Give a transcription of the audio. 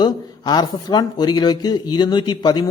RSS 1 ഒരു കിലോയ്ക്ക് 213.